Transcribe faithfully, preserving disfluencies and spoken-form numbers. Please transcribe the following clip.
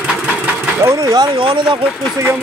Ya uni yoni yonidan qo'yib qo'ysak ham.